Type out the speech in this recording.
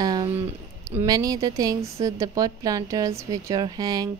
Many of the things, the pot planters which are hanged.